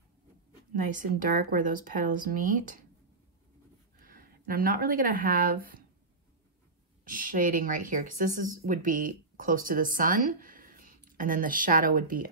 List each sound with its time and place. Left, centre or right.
0.7 s speech: right
4.0 s speech: right
7.1 s speech: right